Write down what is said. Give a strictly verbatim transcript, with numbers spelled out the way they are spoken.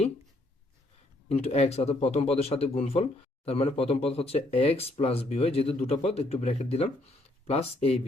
Into x, অর্থাৎ প্রথম পদের সাথে গুণফল, তার মানে প্রথম পদ হচ্ছে x plus B Y, যেহেতু দুটো পদ একটু ব্র্যাকেট দিলাম, plus A B.